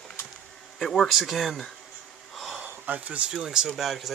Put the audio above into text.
It works again. I was feeling so bad because I